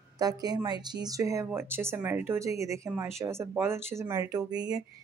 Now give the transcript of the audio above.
ताकि हमारी चीज़ जो है वो अच्छे से मेल्ट हो जाए। ये देखें माशाअल्लाह से बहुत अच्छे से मेल्ट हो गई है।